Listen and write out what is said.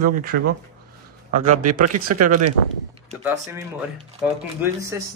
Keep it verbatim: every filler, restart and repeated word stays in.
Vê o que que chegou. H D. Pra que que você quer H D? Eu tava sem memória. Tava com dois S S.